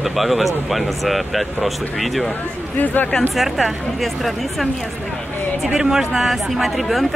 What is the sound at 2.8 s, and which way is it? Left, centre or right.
Speech, left.